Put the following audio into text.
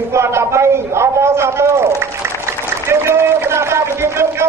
2013 អបអរសាទរជ័យគណៈបក្សប្រជាជន។